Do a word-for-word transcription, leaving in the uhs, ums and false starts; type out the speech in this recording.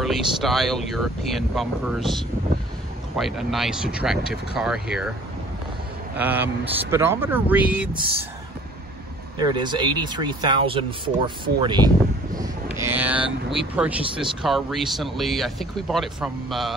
Early style European bumpers. Quite a nice, attractive car here. Um, speedometer reads, there it is, eighty-three thousand four hundred forty. And we purchased this car recently. I think we bought it from uh,